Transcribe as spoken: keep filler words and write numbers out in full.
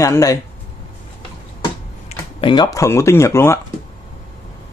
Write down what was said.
Anh đây. Bản gốc thuần của tiếng Nhật luôn á.